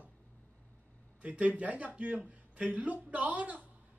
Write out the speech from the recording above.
Thì tìm giải giác duyên thì lúc đó đó.